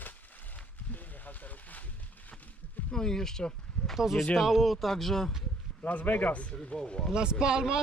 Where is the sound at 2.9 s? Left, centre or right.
Centre.